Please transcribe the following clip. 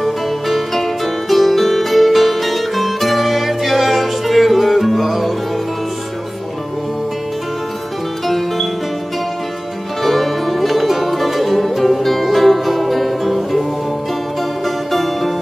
Verde a estrela d'alva o seu fulgor.